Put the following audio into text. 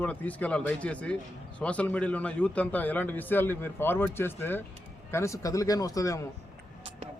కూడా తీసుకెళ్ళాలి. దయచేసి సోషల్ మీడియాలో ఉన్న యూత్ అంతా ఎలాంటి విషయాల్ని మీరు ఫార్వర్డ్ చేస్తే కనీసం కదిలికైనా వస్తుందేమో.